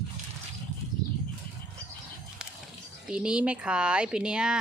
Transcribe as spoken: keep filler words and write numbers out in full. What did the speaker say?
ปีนี้ไม่ขายปีเนี้ย